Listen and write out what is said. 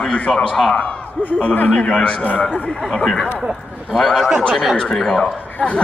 Who you thought was hot, other than you guys up here? I thought Jimmy was pretty hot.